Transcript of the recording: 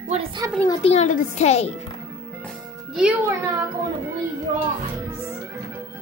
What is happening at the end of this tape? You are not going to believe your eyes.